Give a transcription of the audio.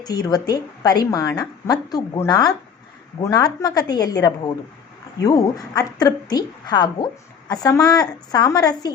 ತೀವ್ರತೆ, ಪರಿಮಾಣ ಮತ್ತು ಗುಣಾತ್ಮಕತೆಯಲ್ಲಿರಬಹುದು. ಇವು ಅತೃಪ್ತಿ ಹಾಗೂ ಸಾಮರಸ್ಯ.